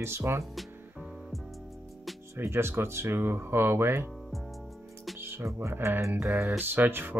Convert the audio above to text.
This one. So you just go to Huawei and search for.